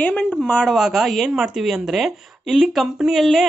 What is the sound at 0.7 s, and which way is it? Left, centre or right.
Speech, centre.